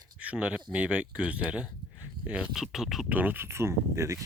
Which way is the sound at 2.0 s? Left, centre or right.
Right.